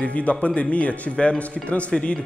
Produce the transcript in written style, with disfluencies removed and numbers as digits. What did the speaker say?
Devido à pandemia, tivemos que transferir